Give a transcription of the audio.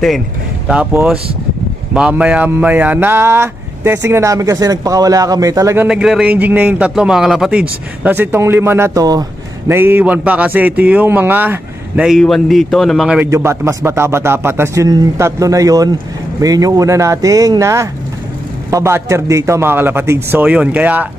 Tapos mamaya-maya na testing na namin kasi nagpakawala kami. Talagang nagre-ranging na yung tatlo, mga kalapatids. Tapos itong lima na to, naiiwan pa kasi ito yung mga naiwan dito na mga medyo mas bata-bata pa. Tapos yung tatlo na yon, may yung una nating na pabatcher dito, mga kalapatids. So yun, kaya